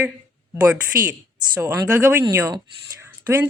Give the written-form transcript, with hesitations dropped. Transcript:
board feet. So, ang gagawin nyo, 20